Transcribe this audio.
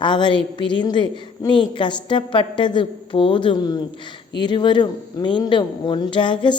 அவரை பிரிந்து நீ கஷ்டப்பட்டது போதும். இருவரும் மீண்டும் ஒன்றாக.